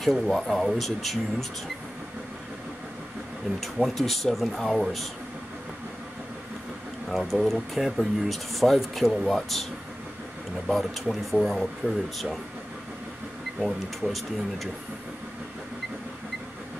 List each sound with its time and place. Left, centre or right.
0.0 s speech: centre
3.6 s speech: centre
7.1 s speech: centre
10.7 s speech: centre
13.6 s speech: centre